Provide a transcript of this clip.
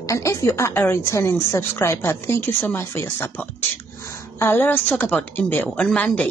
And if you are a returning subscriber, thank you so much for your support. Let us talk about Imbewu. On Monday,